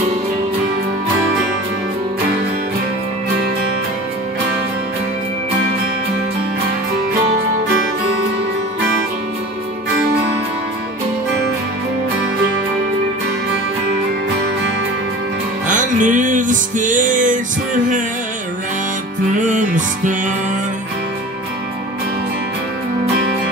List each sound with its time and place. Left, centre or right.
15.6 s music: right
19.4 s music: right